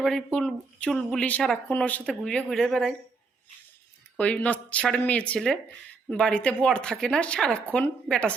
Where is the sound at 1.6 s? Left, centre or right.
Left.